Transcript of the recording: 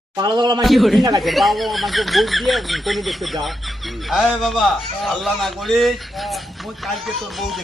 পাগলা পাগলা মানুষ কি লাগাচ্ছে? পাগলা মানুষের বুক দিয়ে কোনি দেখতে যাও। হ্যাঁ বাবা, আল্লাহ না করিস, মুই কালকে তোর বউ।